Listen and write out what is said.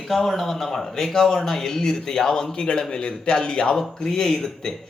ರೇಖಾವರ್ಣ ಎಲ್ಲಿರುತ್ತೆ, ಯಾವ ಅಂಕಿಗಳ ಮೇಲೆ ಇರುತ್ತೆ, ಅಲ್ಲಿ ಯಾವ ಕ್ರಿಯೆ ಇರುತ್ತೆ.